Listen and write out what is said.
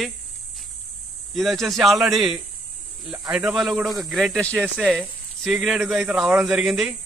ఇది వచ్చేసి ఆల్రెడీ హైదరాబాద్లో కూడా ఒక గ్రేడ్ టెస్ట్ చేస్తే సి గ్రేడ్ అయితే రావడం జరిగింది.